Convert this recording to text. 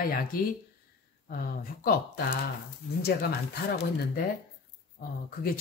약이 효과 없다, 문제가 많다라고 했는데 그게.